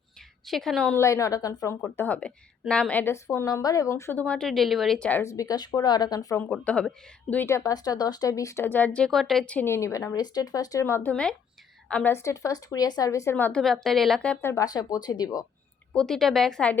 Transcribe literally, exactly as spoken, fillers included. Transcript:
সেখানে online order confirm করতে হবে। নাম, address, phone number এবং শুধুমাত্র ডেলিভারি চার্জ বিকাশ করে অর্ডার কনফার্ম করতে হবে। দুইটা, পাঁচটা, দশটা, বিশটা, যার যে কটা ইচ্ছে নিয়ে নেবেন। আমরা স্টেড ফাস্টের মাধ্যমে, আমরা stayed fast courier সার্ভিসের মাধ্যমে আপনার এলাকায় আপনার বাসায় পৌঁছে দিব। প্রতিটা ব্যাগ সাইডে।